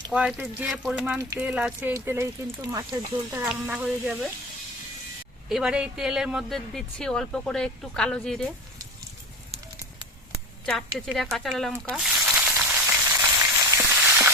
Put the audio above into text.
কড়াইতে যে পরিমাণ তেল আছে এই তেলেই কিন্তু মাছের ঝোলটা রান্না হয়ে যাবে। এবারে এই তেলের মধ্যে দিচ্ছি অল্প করে একটু কালো জিরে, 4টে চিরা কাঁচা লঙ্কা।